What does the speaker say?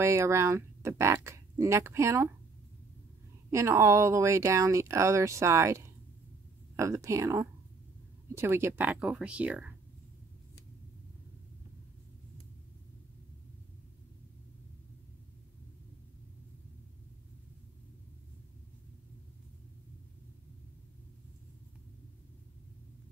Way around the back neck panel and all the way down the other side of the panel until we get back over here.